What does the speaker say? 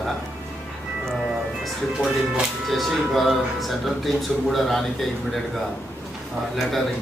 First report ఇది పంపించేసి central teams కూడా రానికే ఇమ్మీడియట్గా లెటర్.